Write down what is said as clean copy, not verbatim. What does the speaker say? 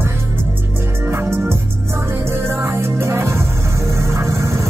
손을 들어.